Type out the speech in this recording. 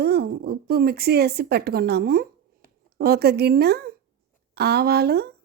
ఉప్పు మిక్సీ వేసి పెట్టుకున్నాము. ఒక గిన్నె ఆవాలు.